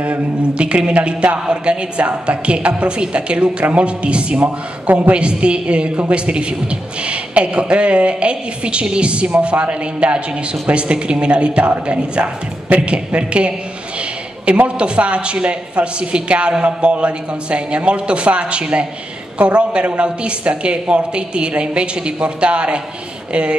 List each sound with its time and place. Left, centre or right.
0.0 s mantra: right
1.5 s a man's voice: right
14.5 s mantra: right
14.8 s a man's voice: right